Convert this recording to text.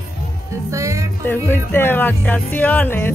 Te fuiste de vacaciones.